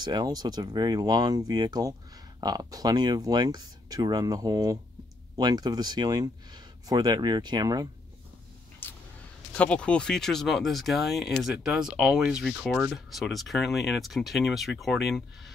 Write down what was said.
So it's a very long vehicle, plenty of length to run the whole length of the ceiling for that rear camera. A couple cool features about this guy is it does always record, so it is currently in its continuous recording.